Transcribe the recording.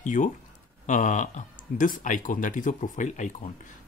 your this icon, that is your profile icon.